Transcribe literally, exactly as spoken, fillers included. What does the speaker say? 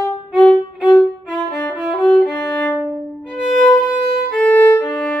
(no speech)